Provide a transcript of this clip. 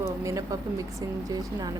మినపప్పు మిక్సింగ్ చేసి నాన.